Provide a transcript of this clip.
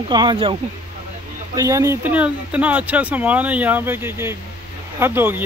कहाँ जाऊँ। तो यानी इतना इतना अच्छा सामान है यहाँ पे कि हद हो गई।